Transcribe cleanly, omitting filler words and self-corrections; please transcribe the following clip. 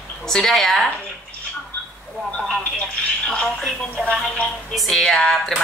Sudah ya? Ya, paham ya. Makasih pencerahannya. Siap, terima.